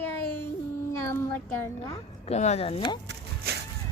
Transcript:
넘어졌나? 끊어졌네?